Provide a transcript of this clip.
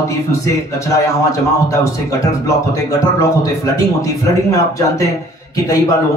होती है, फिर उससे कचरा यहाँ वहाँ जमा होता है, उससे गटर ब्लॉक होते हैं, गटर ब्लॉक होते हैं, फ्लडिंग होती है। फ्लडिंग में आप जानते हैं कि कई बार लोगों